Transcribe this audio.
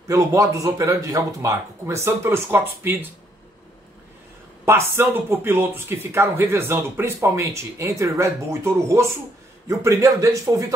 Pelo modus operandi de Helmut Marko, começando pelo Scott Speed, passando por pilotos que ficaram revezando, principalmente entre Red Bull e Toro Rosso, e o primeiro deles foi o